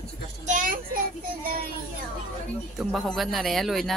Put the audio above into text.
ꯇꯨꯝꯕ ꯍꯧꯒꯠꯅꯔꯦ ꯂꯣꯏꯅ꯫